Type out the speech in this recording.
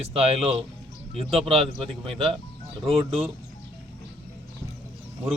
స్థాయిలో యుద్ధ ప్రాతిపదిక మీద రోడ్డు, మురుగు.